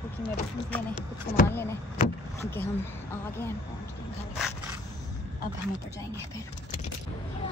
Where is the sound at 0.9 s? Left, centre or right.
Left.